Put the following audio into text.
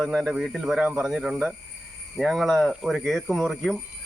ഇന്ന് എന്റെ വീട്ടിൽ വരാൻ പറഞ്ഞിട്ടുണ്ട്. ഞങ്ങൾ ഒരു കേക്ക് മുറിക്കും.